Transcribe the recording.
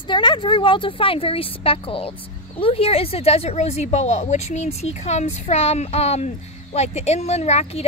They're not very well defined, very speckled. Blue here is a desert rosy boa, which means he comes from like the inland rocky